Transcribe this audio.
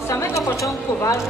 Od samego początku walk.